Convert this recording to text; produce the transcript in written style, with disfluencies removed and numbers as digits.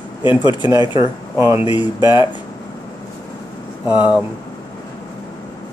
Input connector on the back.